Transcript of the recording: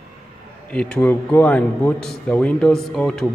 It will go and boot the Windows or to